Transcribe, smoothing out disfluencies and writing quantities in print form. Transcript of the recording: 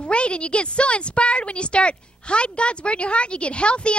Great, and you get so inspired when you start hiding God's word in your heart, and you get healthy.